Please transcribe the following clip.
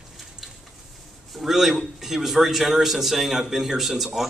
Really, he was very generous in saying I've been here since August.